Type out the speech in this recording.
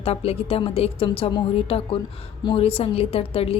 तापले की त्यामध्ये 1 चमचा मोहरी टाकून मोहरी चांगली तडतडली.